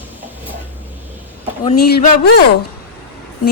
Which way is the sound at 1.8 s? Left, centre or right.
Left.